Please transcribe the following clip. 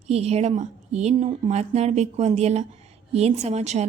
ಈಗ ಹೇಳಮ್ಮ, ಏನು ಮಾತನಾಡಬೇಕು ಅಂದ್ಯಲ್ಲ, ಏನು ಸಮಾಚಾರ?